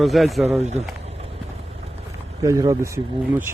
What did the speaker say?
Морозець зараз до 5 градусів був вночі.